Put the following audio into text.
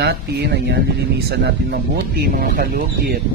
Natin, ayan, lilinisan natin mabuti mga kalugit.